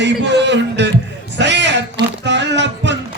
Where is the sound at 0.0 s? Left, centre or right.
Right.